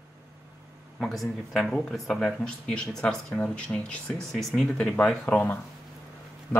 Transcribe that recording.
Магазин VIPTime.ru представляет мужские швейцарские наручные часы Swiss Military by Chrono.